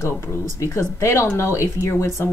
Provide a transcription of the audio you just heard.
Bruised, because they don't know if you're with someone.